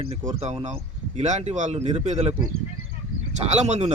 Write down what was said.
కోరుతా ఉన్నాం. ఇలాంటి వాళ్ళు నిరుపేదలకు చాలామంది ఉన్నారు.